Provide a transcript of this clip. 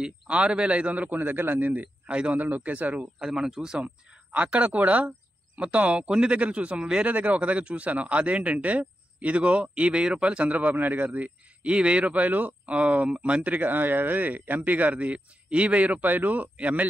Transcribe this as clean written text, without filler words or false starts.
6,500 కొన్ని దగ్గర అందింది, 500 నొక్కేశారు, అది మనం చూసాం. అక్కడ కూడా మొత్తం కొన్ని దగ్గర చూసాం, వేరే దగ్గర ఒక దగ్గర చూసాను. అదేంటంటే ఇదిగో ఈ 1000 రూపాయలు చంద్రబాబు నాయుడు గారిది, ఈ 1000 రూపాయలు మంత్రి ఎంపీ గారిది, ఈ 1000 రూపాయలు ఎమ్మెల్యే.